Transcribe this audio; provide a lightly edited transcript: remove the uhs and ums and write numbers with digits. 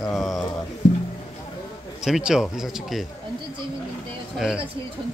재밌죠? 이삭줍기. 완전 재밌는데요. 저희가 제일.